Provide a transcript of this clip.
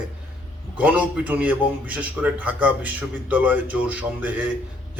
গণপিটুনি এবং বিশেষ করে ঢাকা বিশ্ববিদ্যালয়ে চোর সন্দেহে।